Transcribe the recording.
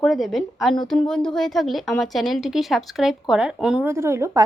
করে দেবেন। আর নতুন বন্ধু হয়ে থাকলে আমার চ্যানেলটিকে সাবস্ক্রাইব করার অনুরোধ রইল।